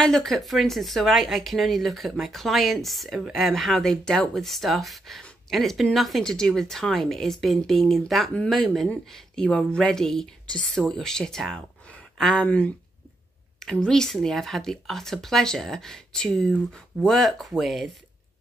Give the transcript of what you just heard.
I look at, for instance, so I can only look at my clients, how they've dealt with stuff, and it's been nothing to do with time. It has been being in that moment that you are ready to sort your shit out. And recently I've had the utter pleasure to work with